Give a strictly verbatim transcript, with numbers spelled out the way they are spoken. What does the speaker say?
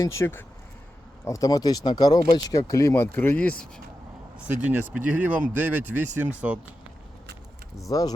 Автоматична коробочка, клімат, круїз, сидіння з підігрівом, дев'ять тисяч вісімсот. За.